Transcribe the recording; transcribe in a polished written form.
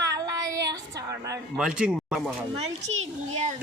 అలా చేస్తాడు. Mulching. Mulching.